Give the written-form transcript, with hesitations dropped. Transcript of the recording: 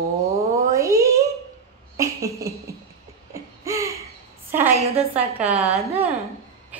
Oi? Saiu da sacada?